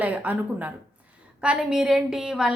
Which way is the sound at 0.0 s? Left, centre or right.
Right.